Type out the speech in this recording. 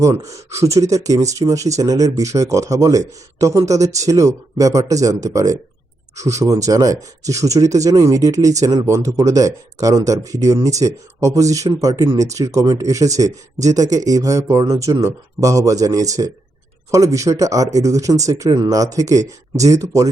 সুচরিতার কেমিস্ট্রি মাসি চ্যানেলের বিষয়ে কথা বলে, তখন তাদের ছেলেও ব্যাপারটা জানতে পারে। সুশোভন জানায় যে সুচরিতা যেন ইমিডিয়েটলি চ্যানেল বন্ধ করে দেয়, কারণ তার ভিডিওর নিচে অপোজিশন পার্টির নেত্রীর কমেন্ট এসেছে যে তাকে এইভাবে পড়ানোর জন্য বাহবা জানিয়েছে। ফলে বিষয়টা আর এডুকেশন সেক্টরে না থেকে যেহেতু।